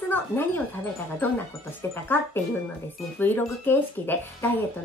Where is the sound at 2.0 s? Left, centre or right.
Left.